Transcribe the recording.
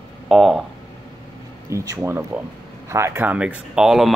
All. Each one of them. Hot Comics, all of my.